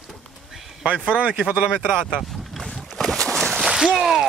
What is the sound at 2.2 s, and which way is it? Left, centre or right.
Boat, centre.